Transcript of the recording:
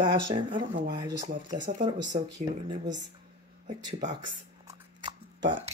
Fashion. I don't know why I just loved this. I thought it was so cute and it was like $2. But